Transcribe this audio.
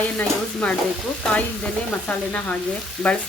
ಕಾಯನ್ನು use ಮಾಡಬೇಕು. ಕಾಯಿ ಇಲ್ದೇ ಮಸಾಲೆನ ಹಾಗೆ ಬಳಸ.